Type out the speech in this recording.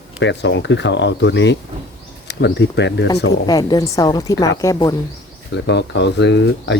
82คือเขาเอาตัวนี้ วันที่8เดือน วันที่ 2 8เดือน2ที่มาแก้บน แล้วก็เขาซื้ออา